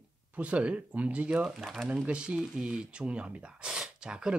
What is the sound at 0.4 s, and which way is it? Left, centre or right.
Speech, right.